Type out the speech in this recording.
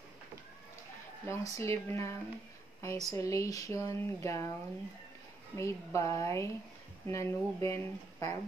Long sleeve ng isolation gown made by Nanuben Fab.